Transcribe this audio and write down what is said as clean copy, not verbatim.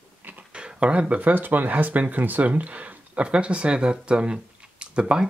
Alright, the first one has been consumed. I've got to say that the bite